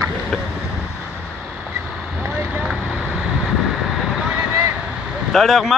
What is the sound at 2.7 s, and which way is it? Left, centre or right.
Vehicle, centre.